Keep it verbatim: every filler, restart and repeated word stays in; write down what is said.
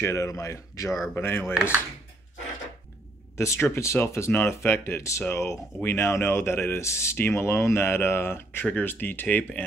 Shit out of my jar, but anyways, the strip itself is not affected, so we now know that it is steam alone that uh, triggers the tape.